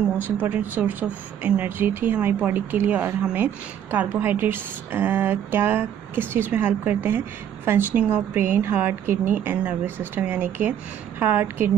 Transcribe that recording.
Most important source of energy थी हमारी body के लिए। और हमें कार्बोहाइड्रेट्स क्या किस चीज़ में हेल्प करते हैं? Functioning of brain, heart, kidney and nervous system, यानी कि हार्ट, किडनी।